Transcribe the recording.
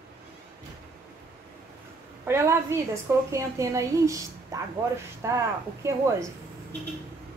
Olha lá, vidas, coloquei a antena aí, agora está o que, Rose?